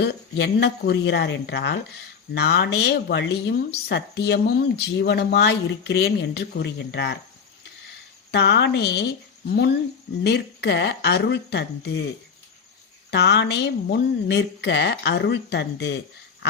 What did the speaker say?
என்ன கூறுகிறார் என்றால், நானே வழியும் சத்தியமும் ஜீவனுமாய் இருக்கிறேன் என்று கூறுகின்றார். தானே முன் நிற்க அருள் தந்து, தானே முன் நிற்க அருள் தந்து.